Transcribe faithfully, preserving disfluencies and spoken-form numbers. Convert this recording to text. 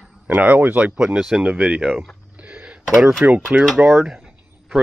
And I always like putting this in the video. Butterfield Clear Guard.